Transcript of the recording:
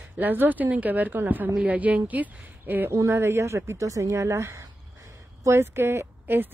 Las dos tienen que ver con la familia Jenkins. Una de ellas, repito, señala pues que este